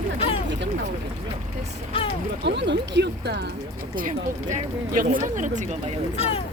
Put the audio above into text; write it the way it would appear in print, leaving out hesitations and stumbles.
이건 나오게. 됐어. 어머, 너무 귀엽다. 영상으로 찍어봐, 영상.